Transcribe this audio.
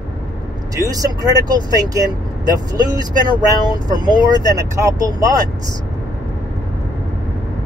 Do some critical thinking. The flu's been around for more than a couple months.